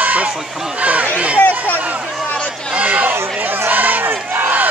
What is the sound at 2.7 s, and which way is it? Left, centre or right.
Chatter, right.